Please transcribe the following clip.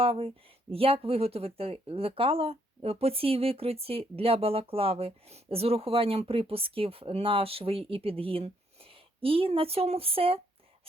Як виготовити лекала по цій викройці для балаклави з урахуванням припусків на шви і підгін. І на цьому все.